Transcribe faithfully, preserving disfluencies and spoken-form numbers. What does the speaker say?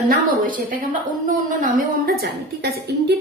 নামও রয়েছে, এটাকে আমরা অন্য অন্য নামেও আমরা জানি, ঠিক আছে।